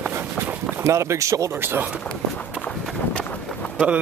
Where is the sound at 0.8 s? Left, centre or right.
Right.